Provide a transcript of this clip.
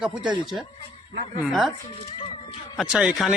পুঁতে দিচ্ছে। হ্যাঁ। আচ্ছা, এখানে।